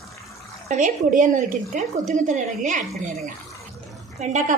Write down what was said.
அதே பொடியாக நறுக்கிருக்க கொத்தமல்லி தழை இலைகளையும் ஆட் பண்ணிடுங்க. வெண்டைக்காய்.